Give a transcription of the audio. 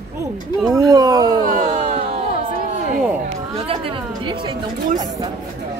우와. 우와. 여자들은 리액션이 너무 좋다니까.